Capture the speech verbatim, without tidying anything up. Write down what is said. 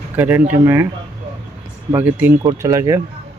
Current में है, बाकी तीन कोड चला गया।